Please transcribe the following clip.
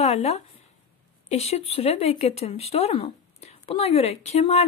Eşit süre bekletilmiş. Doğru mu? Buna göre Kemal